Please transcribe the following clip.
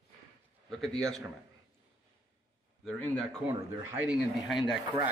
Look at the excrement. They're in that corner. They're hiding in behind that crack.